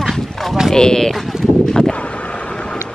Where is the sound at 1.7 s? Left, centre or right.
Left.